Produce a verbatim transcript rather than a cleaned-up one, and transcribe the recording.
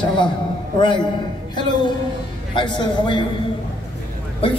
Inshallah. Alright. Hello. Hi sir, how are you? Are you?